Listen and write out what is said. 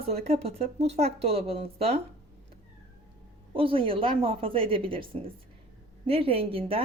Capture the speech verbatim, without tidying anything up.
Ağzını kapatıp mutfak dolabınızda uzun yıllar muhafaza edebilirsiniz. Ne renginden.